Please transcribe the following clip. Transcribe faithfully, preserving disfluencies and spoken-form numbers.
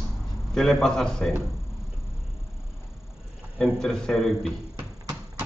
¿Qué le pasa al seno? Entre cero y pi.